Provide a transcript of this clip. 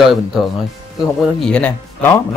Chơi bình thường thôi chứ không có gì hết em. Đó, mình.